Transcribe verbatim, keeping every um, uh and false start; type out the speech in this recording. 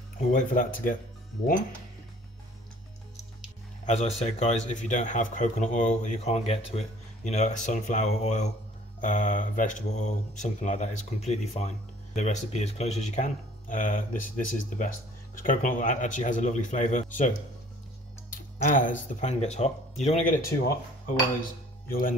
We'll wait for that to get warm. As I said, guys, if you don't have coconut oil or you can't get to it, you know, a sunflower oil, uh, vegetable oil, something like that is completely fine. The recipe as close as you can. Uh, this, this is the best, because coconut oil actually has a lovely flavor. So as the pan gets hot, you don't wanna get it too hot, otherwise you'll end